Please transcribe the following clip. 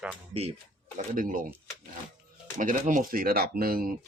บีบแล้วก็ดึงลงนะครับ มันจะได้ทั้งหมด4ระดับหนึ่ง